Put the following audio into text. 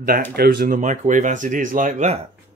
That goes in the microwave as it is like that.